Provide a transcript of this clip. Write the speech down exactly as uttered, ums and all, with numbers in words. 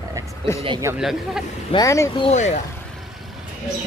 Expose हो जाएंगे हम लोग। मैं नहीं, तू होएगा।